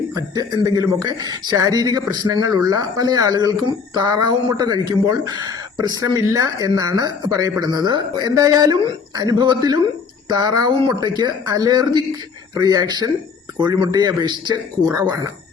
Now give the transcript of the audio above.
മറ്റ് എന്തെങ്കിലുമൊക്കെ ശാരീരിക പ്രശ്നങ്ങളുള്ള പല ആളുകൾക്കും താറാവ് മുട്ട കഴിക്കുമ്പോൾ പ്രശ്നമില്ല എന്നാണ് പറയപ്പെടുന്നത്. എന്തായാലും അനുഭവത്തിലും താറാവ് മുട്ടയ്ക്ക് അലർജിക് റിയാക്ഷൻ കോഴിമുട്ടയെ അപേക്ഷിച്ച് കുറവാണ്.